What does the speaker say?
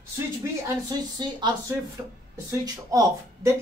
Switch B and switch C are switched off, then.